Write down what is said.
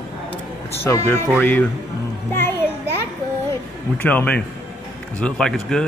It's so good for you. That is that good. You tell me. Does it look like it's good?